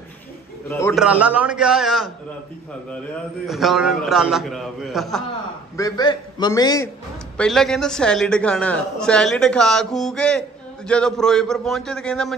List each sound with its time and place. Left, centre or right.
0.7 s a man's voice: centre
1.0 s a man's voice: centre
3.4 s a man's voice: centre
5.8 s a man's voice: centre
7.3 s a man's voice: centre